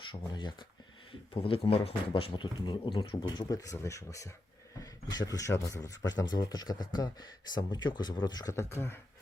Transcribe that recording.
Що воно як. По великому рахунку, бачимо, тут одну трубу зробити залишилося. І ще тут ще одна завороточка. Бачите, там завороточка така, самотьоку, завороточка така.